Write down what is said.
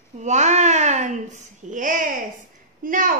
Ones. Yes. Now